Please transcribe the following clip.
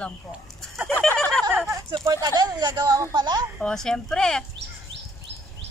Lang po. Support agad, gagawa mo pala. O, syempre.